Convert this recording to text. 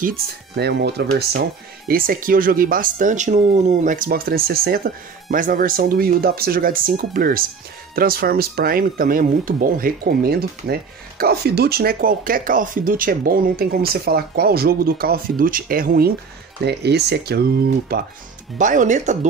Kids, né, uma outra versão. Esse aqui eu joguei bastante no Xbox 360, mas na versão do Wii U dá pra você jogar de 5 players. Transformers Prime também é muito bom, recomendo, né? Call of Duty, né? Qualquer Call of Duty é bom, não tem como você falar qual jogo do Call of Duty é ruim, né? Esse aqui, opa! Bayonetta.